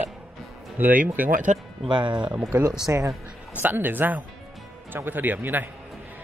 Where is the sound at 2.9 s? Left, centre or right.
Right.